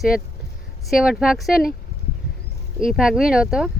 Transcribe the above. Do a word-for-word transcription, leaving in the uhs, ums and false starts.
સેવટ ભાગ છે ને એ ભાગ વીણો તો.